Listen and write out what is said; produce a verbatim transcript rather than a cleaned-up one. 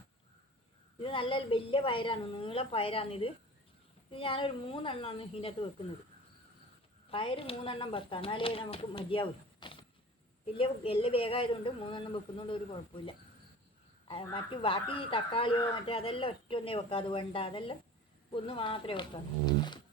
ഇത് നല്ല വലിയ പയറാണ്, നീള പയറാണിത്. ഇത് ഞാനൊരു മൂന്നെണ്ണമാണ് ഇതിനകത്ത് വെക്കുന്നത്. പയർ മൂന്നെണ്ണം വെക്കാം, എന്നാലേ നമുക്ക് മതിയാവും. വലിയ വലിയ വേഗമായതുകൊണ്ട് മൂന്നെണ്ണം വെക്കുന്നതുകൊണ്ട് ഒരു കുഴപ്പമില്ല. മറ്റു ബാക്കി തക്കാളിയോ മറ്റേ അതെല്ലാം ഒറ്റ ഒന്നേ വെക്കാം. അത് വേണ്ട, അതെല്ലാം ഒന്ന് മാത്രമേ വെക്കാം.